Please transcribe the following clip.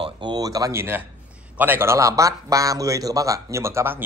Ôi các bác nhìn này. Con này của nó là bát 30 thưa các bác ạ. Nhưng mà các bác nhìn.